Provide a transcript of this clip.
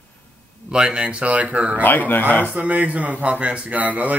Lightning, so I like her. Lightning, huh? I makes him a Final Fantasy guy, but I like.